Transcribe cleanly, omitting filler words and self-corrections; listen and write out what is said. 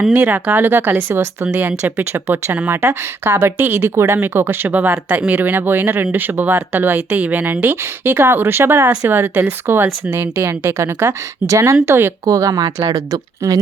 అన్ని రకాలుగా కలిసి వస్తుంది అని చెప్పి చెప్పొచ్చు అనమాట. కాబట్టి ఇది కూడా మీకు ఒక శుభవార్త. మీరు వినబోయిన రెండు శుభవార్తలు అయితే ఇవేనండి. ఇక వృషభ రాశి వారు తెలుసుకోవాల్సింది ఏంటి అంటే కనుక జనంతో ఎక్కువగా మాట్లాడొద్దు.